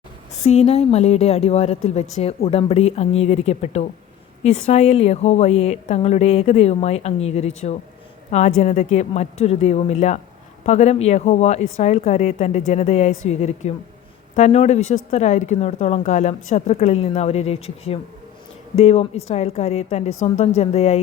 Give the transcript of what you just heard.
സീനായ് മലയുടെ അടിവാരത്തിൽ വെച്ച് ഉടമ്പടി അംഗീകരിക്കപ്പെട്ടു. ഇസ്രായേൽ യഹോവയെ തങ്ങളുടെ ഏകദൈവമായി അംഗീകരിച്ചു. ആ ജനതയ്ക്ക് മറ്റൊരു ദൈവമില്ല. പകരം യഹോവ ഇസ്രായേൽക്കാരെ തന്റെ ജനതയായി സ്വീകരിക്കും. തന്നോട് വിശ്വസ്തരായിരിക്കുന്നിടത്തോളം കാലം ശത്രുക്കളിൽ നിന്ന് അവരെ രക്ഷിക്കും. ദൈവം ഇസ്രായേൽക്കാരെ തന്റെ സ്വന്തം ജനതയായി.